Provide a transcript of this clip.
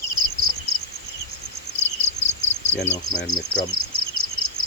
Yan o, may hermit crab.